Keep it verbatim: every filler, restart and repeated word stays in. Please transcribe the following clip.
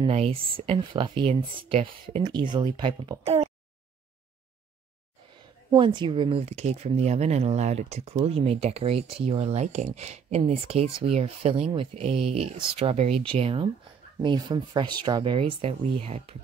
Nice and fluffy and stiff and easily pipeable. Once you remove the cake from the oven and allowed it to cool, you may decorate to your liking. In this case, we are filling with a strawberry jam made from fresh strawberries that we had prepared.